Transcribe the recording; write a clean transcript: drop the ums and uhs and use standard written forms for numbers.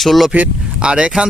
16 fit. আর এখান